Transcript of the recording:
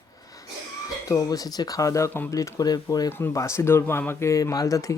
তো অবশেষে খাওয়া দাওয়া কমপ্লিট করে পরে এখন বাসে ধরবো। আমাকে মালদা থেকে।